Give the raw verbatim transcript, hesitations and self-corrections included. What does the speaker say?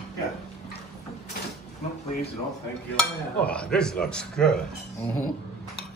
Yeah. No please, no thank you. Oh, this looks good. Mm-hmm.